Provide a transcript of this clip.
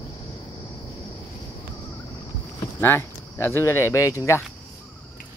Này, là dư đây để bê trứng ra.